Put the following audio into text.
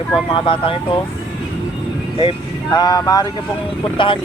Po ang mga batang ito. Eh, maaari nyo pong puntahan.